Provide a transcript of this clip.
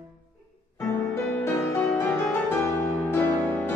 (no speech)